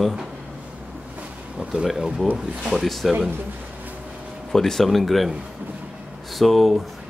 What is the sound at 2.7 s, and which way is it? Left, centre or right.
Speech, centre.